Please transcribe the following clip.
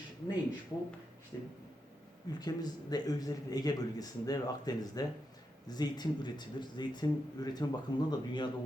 Neymiş bu? İşte ülkemizde özellikle Ege bölgesinde ve Akdeniz'de zeytin üretilir. Zeytin üretimi bakımından da dünyada